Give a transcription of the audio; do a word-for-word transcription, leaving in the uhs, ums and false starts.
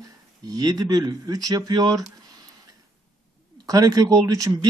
yedi bölü üç yapıyor. Karekök olduğu için bir